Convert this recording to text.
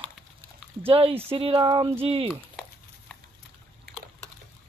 Jai Shri Ram ji.